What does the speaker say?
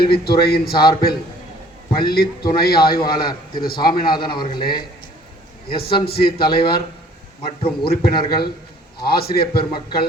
கல்வித்துறையின் சார்பில் பள்ளி துணை ஆய்வாளர் திரு சாமிநாதன் அவர்களே, SMC தலைவர் மற்றும் உறுப்பினர்கள், ஆசிரியர் பெருமக்கள்.